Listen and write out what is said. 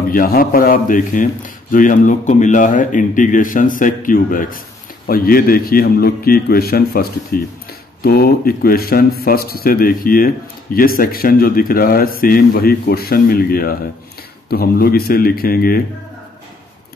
अब यहाँ पर आप देखें जो ये हम लोग को मिला है integration sec cube x, और ये देखिए हम लोग की इक्वेशन फर्स्ट थी, तो इक्वेशन फर्स्ट से देखिए ये सेक्शन जो दिख रहा है सेम वही क्वेश्चन मिल गया है। तो हम लोग इसे लिखेंगे।